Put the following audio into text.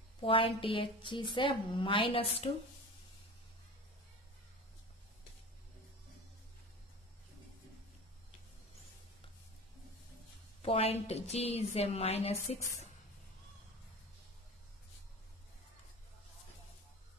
Point H is a -2. Point G is a -6.